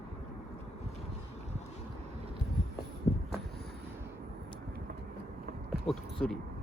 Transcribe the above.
독수리.